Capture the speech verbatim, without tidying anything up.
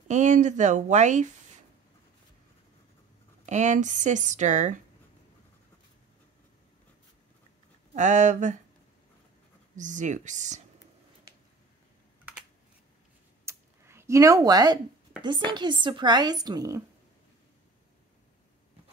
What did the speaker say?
And the wife and sister of Zeus. You know what? This ink has surprised me.